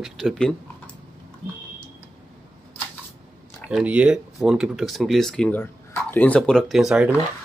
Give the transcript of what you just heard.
Pin and ये phone के protection के लिए स्क्रीन गार्ड। तो इन सबको रखते हैं साइड में।